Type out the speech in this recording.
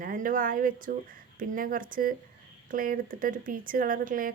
അതിന്റെ വായ വെച്ചു. പിന്നെ കുറച്ച് ക്ലേ എടുത്തിട്ടൊരു peach colour clay.